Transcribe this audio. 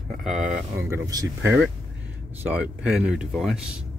I'm going to obviously pair it. So pair new device.